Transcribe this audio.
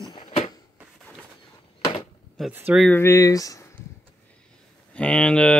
That's 3 reviews. And